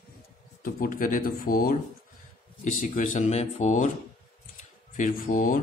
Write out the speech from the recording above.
तो पुट करें तो 4 इस इक्वेशन में 4, फिर 4।